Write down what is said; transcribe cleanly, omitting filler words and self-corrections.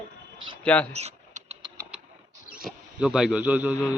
ક્યાં છે? જો ભાઈ ગયો, જો જો જો.